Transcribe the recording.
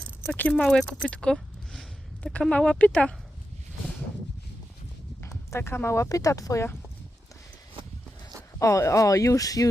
Takie małe kopytko. Taka mała pyta. Taka mała pyta twoja. O, już, już.